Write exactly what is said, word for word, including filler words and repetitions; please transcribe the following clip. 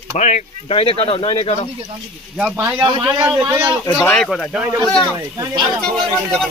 বাঁয়ে ডাইনে কাটাও, ডাইনে কাটাও। বাঁয়ে কোথায়? ডাইনে বলছি, বাঁয়ে।